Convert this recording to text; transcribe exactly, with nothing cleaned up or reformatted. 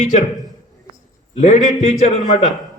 Teacher, lady teacher అనమాట.